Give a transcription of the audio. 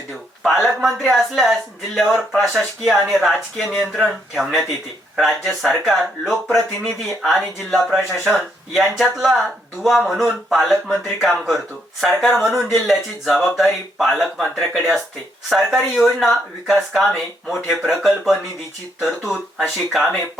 देऊ. पालकमंत्री असल्यास जिल्ह्यावर प्रशासकीय आणि राजकीय नियंत्रण ठेवण्यात येते. राज्य सरकार, लोकप्रतिनिधी आणि जिल्हा प्रशासन यांच्यातला दुवा म्हणून पालकमंत्री काम करतो. सरकार म्हणून जिल्ह्याची जबाबदारी पालकमंत्र्याकडे असते. सरकारी योजना, विकास कामे, मोठे प्रकल्प, निधीची तरतूद अशी कामे.